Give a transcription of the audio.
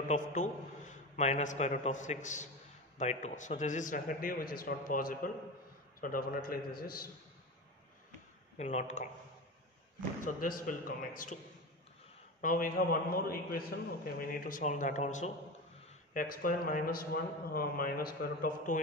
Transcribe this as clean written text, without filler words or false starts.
Root of 2 minus square root of 6 by 2. So this is negative, which is not possible. So definitely this is will not come. So this will come x2. Now we have one more equation. Okay, we need to solve that also. X square minus 1 minus square root of 2.